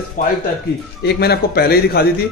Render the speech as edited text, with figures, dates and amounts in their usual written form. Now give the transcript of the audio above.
5 type की, एक मैंने आपको पहले ही दिखा दी थी।